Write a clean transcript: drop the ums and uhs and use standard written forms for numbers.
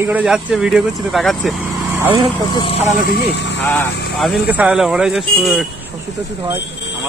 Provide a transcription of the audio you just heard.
করে যাচ্ছে, ভিডিও করছি তো তাকাচ্ছে। আমি তোকে ছাড়ালো ঠিকই, হ্যাঁ আমিলকে ছাড়ালো, মনে হয় যে শ্বশুর টশুর হয়।